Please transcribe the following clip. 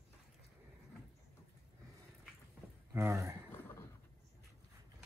All right.